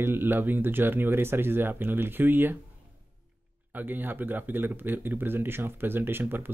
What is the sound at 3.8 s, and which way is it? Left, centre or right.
Speech, right.